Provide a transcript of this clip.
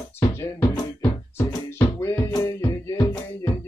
Ce que j'aime bien, c'est jouer, yeah, yeah, yeah, yeah, yeah.